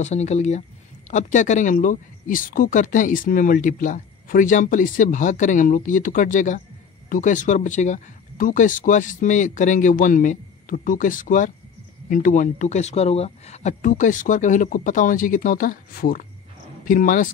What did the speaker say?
सा निकल गया। अब क्या करेंगे हम लोग, इसको करते हैं इसमें multiply. For example इससे भाग करेंगे हम लोग तो ये तो कट जाएगा, 2 का स्क्वायर बचेगा। 2 का स्क्वायर इसमें करेंगे 1 में तो 2 का square into 1, 2 का स्क्वायर होगा। और 2 का स्क्वायर का वैल्यू आपको पता होना चाहिए कितना होता है, 4। फिर माइनस।